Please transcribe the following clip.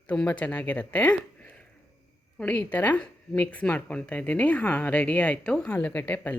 ತುಂಬ ಚೆನ್ನಾಗಿರುತ್ತೆ. ನೋಡಿ, ಈ ಥರ ಮಿಕ್ಸ್ ಮಾಡ್ಕೊತಾ ಇದ್ದೀನಿ. ಹಾಂ, ರೆಡಿ ಆಯಿತು ಆಲೂಗಡ್ಡೆ ಪಲ್ಯ.